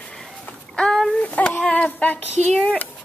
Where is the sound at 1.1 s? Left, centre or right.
Left.